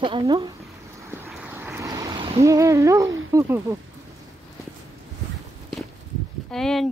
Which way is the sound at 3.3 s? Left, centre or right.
Centre.